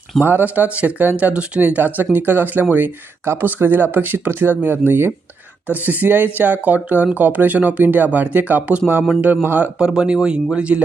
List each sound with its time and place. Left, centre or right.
0.2 s speech: right
5.6 s speech: right
9.7 s speech: centre